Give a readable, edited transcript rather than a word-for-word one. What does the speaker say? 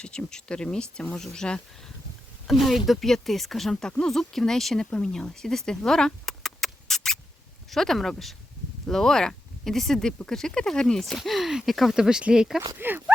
Ніж 4 місяці, може, вже навіть до 5, скажімо так. Ну, зубки в неї ще не помінялись. Іди сюди, Лора. Що там робиш? Лора, іди сюди, покажи, яка ти гарніся. Яка в тебе шлейка.